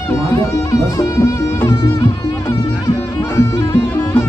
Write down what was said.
Kumaha, Bos?